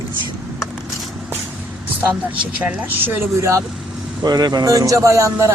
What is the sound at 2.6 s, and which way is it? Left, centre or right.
Speech, right.